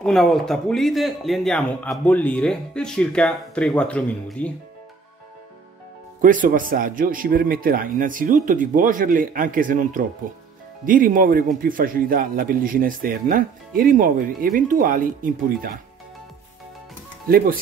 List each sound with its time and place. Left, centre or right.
0.0 s a man's voice: centre
6.2 s speech: centre